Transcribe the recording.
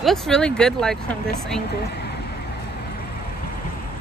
It looks really good like from this angle.